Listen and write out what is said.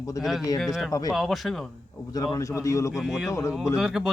সম্পদে গেলে কি অ্যাড্রেসটা পাবে? অবশ্যই পাবে। উপজেলা প্রাণী সম্পদ ইউএলও কর্মকর্তা ওরা বলে ওদেরকে।